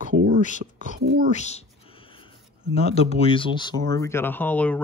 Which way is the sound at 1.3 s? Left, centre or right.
Left.